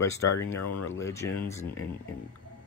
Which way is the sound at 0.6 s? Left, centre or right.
Left.